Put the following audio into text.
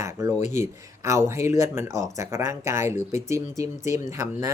คโลหิต เอาให้เลือดมันออกจากร่างกายหรือไปจิ้มจิ้มจิ้มทำหน้า